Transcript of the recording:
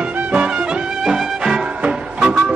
(no speech)